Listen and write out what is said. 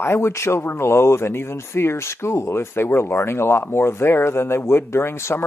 Why would children loathe and even fear school if they were learning a lot more there than they would during summer